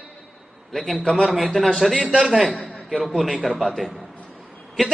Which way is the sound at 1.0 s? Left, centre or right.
Centre.